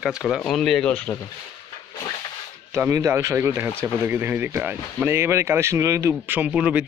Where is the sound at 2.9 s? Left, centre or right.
Right.